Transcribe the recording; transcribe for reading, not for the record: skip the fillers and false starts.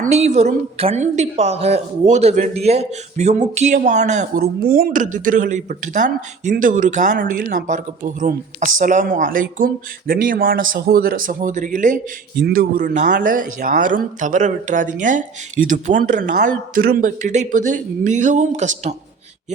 அனைவரும் கண்டிப்பாக ஓத வேண்டிய மிக முக்கியமான ஒரு 3 திக்ருகளை பற்றி தான் இந்த ஒரு காணொளியில் நாம் பார்க்க போகிறோம். அஸ்ஸலாமு அலைக்கும். கண்ணியமான சகோதர சகோதரிகளே, இந்த ஒரு நாளை யாரும் தவற விட்டுறாதீங்க. இது போன்ற நாள் திரும்ப கிடைப்பது மிகவும் கஷ்டம்.